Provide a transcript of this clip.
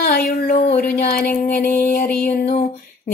ഞാനെങ്ങനെ അറിയുന്നു?